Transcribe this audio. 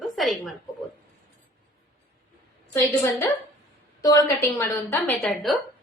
ಸರಿಗೆ ಮಾಡ್ಕೋಬಹುದು. ಸೊ ಇದು ಬಂದು ತೋಳ್ ಕಟಿಂಗ್ ಮಾಡುವಂತ ಮೆಥಡ್.